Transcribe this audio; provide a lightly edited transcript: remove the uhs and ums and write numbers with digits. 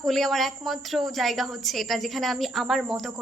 হলে আমার একমাত্র জায়গা হচ্ছে এটা, যেখানে আমি আমার মতো করে।